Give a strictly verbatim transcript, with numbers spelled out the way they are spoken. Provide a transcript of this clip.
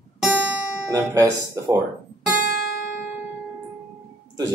And then press the four. Tu je.